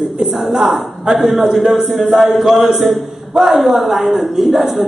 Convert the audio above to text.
It's a lie. I can imagine them sitting by the corner and saying, why are you all lying on me? That's not